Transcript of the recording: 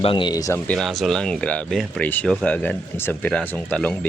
Bang, isang piraso lang, grabe, presyo kaagad. Isang pirasong talong.